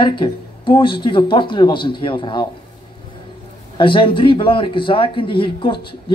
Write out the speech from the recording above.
Sterke, positieve partner was in het hele verhaal. Er zijn drie belangrijke zaken die hier kort